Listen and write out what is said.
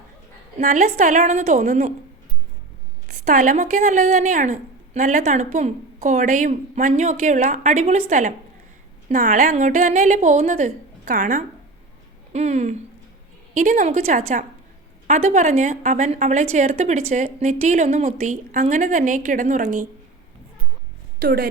നല്ല സ്ഥലമാണെന്ന് തോന്നുന്നു. സ്ഥലമൊക്കെ നല്ലത് തന്നെയാണ്. നല്ല തണുപ്പും കോടയും മഞ്ഞുമൊക്കെയുള്ള അടിപൊളി സ്ഥലം. നാളെ അങ്ങോട്ട് തന്നെയല്ലേ പോകുന്നത്, കാണാം. ഇനി നമുക്ക് ചാച്ചാം. അത് പറഞ്ഞ് അവൻ അവളെ ചേർത്ത് പിടിച്ച് നെറ്റിയിലൊന്ന് മുത്തി അങ്ങനെ തന്നെ കിടന്നുറങ്ങി. തുടരും.